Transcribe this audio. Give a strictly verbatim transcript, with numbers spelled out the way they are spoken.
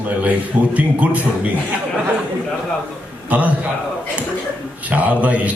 My life who think good for me. Sharada.